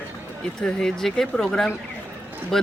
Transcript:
इथं हे जे काही प्रोग्राम.